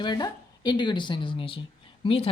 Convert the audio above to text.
এবার একটা integrative sentence নিয়েছি। মি।